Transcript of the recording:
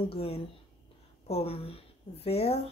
Grenn pòm vè.